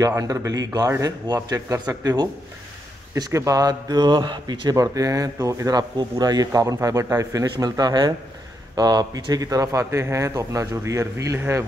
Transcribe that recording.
या अंडर बेली गार्ड है वो आप चेक कर सकते हो। इसके बाद पीछे बढ़ते हैं तो इधर आपको पूरा ये carbon fibre type finish मिलता है। पीछे की तरफ आते हैं तो अपना जो रियर व्हील है।